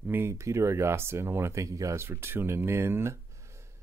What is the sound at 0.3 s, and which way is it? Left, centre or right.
Speech, right.